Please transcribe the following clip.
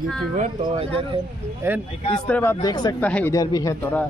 YouTuber तो इधर है। एंड इस तरफ आप देख सकता है, इधर भी है थोड़ा।